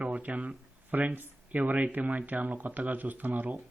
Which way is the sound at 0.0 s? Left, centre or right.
Right.